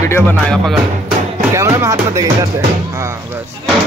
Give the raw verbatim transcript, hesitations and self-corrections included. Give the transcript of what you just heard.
Video बनाएगा, पकड़ camera में हाथ मत देगा, इधर से। हाँ बस।